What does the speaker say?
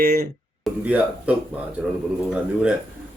ဒုတိယအသုတ်မှာကျွန်တော်တို့ဘယ်လိုပုံစံမျိုးနဲ့